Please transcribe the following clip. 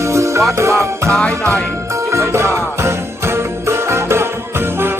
วัดบางซ้ายในอยุธยา